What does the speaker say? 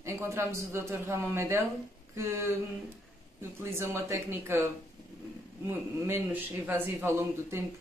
Encontramos o Dr. Ramon Medel, que utiliza uma técnica menos invasiva ao longo do tempo.